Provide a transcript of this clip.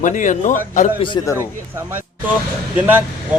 ಮನವಿಯನ್ನು ಅರ್ಪಿಸಿದರು. ದಿನಾಂಕ.